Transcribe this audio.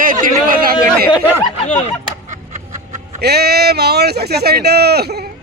తిండి పని. ఏ మావాడు సక్సెస్ అయ్యిండు.